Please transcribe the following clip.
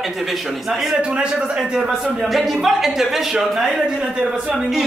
Na Intervention is this. Ile tunaisha sasa intervention ya Mungu. The divine intervention Na ile intervention ya mbinguni.